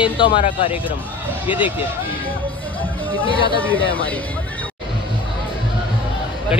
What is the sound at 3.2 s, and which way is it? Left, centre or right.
Speech, centre.